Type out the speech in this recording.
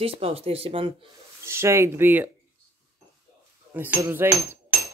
Izpausties, ja man šeit bija, es varu uzreiz.